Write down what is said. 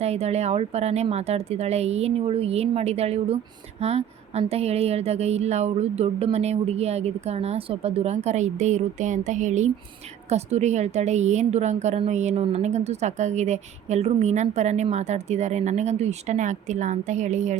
ಇದ್ದಾಳೆ, ಅವಳ ಪರನೇ ಮಾತಾಡ್ತಿದ್ದಾಳೆ, ಏನು ಇವಳು, ಏನು ಮಾಡಿದ್ದಾಳೆ ಇವಳು, ಹಾಂ ಅಂತ ಹೇಳಿ ಹೇಳಿದಾಗ, ಇಲ್ಲ ಅವಳು ದೊಡ್ಡ ಮನೆ ಹುಡುಗಿ ಆಗಿದ್ದ ಕಾರಣ ಸ್ವಲ್ಪ ದುರಹಂಕಾರ ಇದ್ದೇ ಇರುತ್ತೆ ಅಂತ ಹೇಳಿ ಕಸ್ತೂರಿ ಹೇಳ್ತಾಳೆ. ಏನು ದುರಹಂಕಾರನೋ ಏನೋ, ನನಗಂತೂ ಸಾಕಾಗಿದೆ, ಎಲ್ಲರೂ ಮೀನನ್ ಪರನೇ ಮಾತಾಡ್ತಿದ್ದಾರೆ, ನನಗಂತೂ ಇಷ್ಟನೇ ಆಗ್ತಿಲ್ಲ ಅಂತ ಹೇಳಿ.